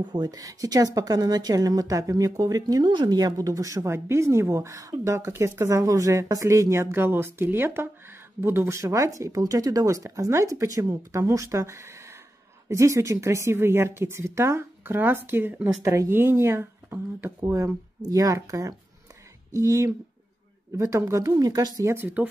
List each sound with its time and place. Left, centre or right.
0.0 s a woman's voice: right
18.0 s a woman's voice: right
21.4 s a woman's voice: right
21.8 s speech: right